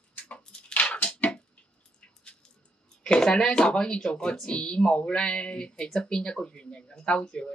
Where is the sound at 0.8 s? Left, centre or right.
Left.